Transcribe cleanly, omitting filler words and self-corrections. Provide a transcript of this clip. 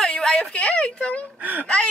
Aí eu fiquei, é, então. Aí.